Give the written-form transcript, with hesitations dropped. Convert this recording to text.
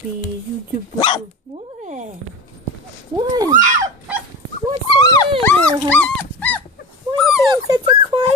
What? What? What's the matter, honey? Why are you being such a cry?